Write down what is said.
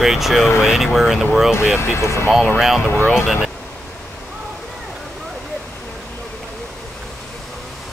Trade show anywhere in the world. We have people from all around the world, and